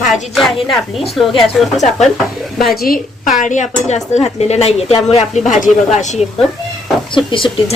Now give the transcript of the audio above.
भाजी जी आहे ना आपली स्लो गॅसवरतीच आपण भाजी, पाणी आपण जास्त घातलेलं नाहीये, त्यामुळे आपली भाजी बघा अशी एकदम सुट्टी सुट्टी.